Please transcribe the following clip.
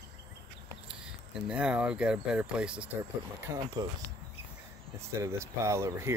And now I've got a better place to start putting my compost instead of this pile over here.